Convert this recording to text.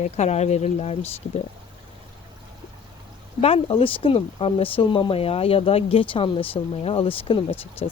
karar verirlermiş gibi. Ben alışkınım anlaşılmamaya ya da geç anlaşılmaya alışkınım açıkçası.